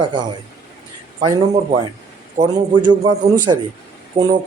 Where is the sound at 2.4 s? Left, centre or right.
Centre.